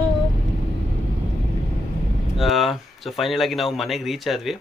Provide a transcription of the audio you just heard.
So final ಆಗಿ ನಾವು ಮನೆಗೆ ರೀಚ್ ಆದ್ವಿ.